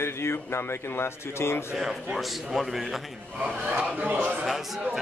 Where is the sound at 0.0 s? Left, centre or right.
Left.